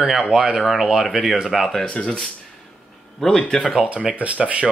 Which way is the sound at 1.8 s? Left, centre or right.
Centre.